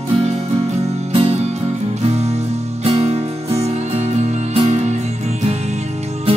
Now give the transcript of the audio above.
(no speech)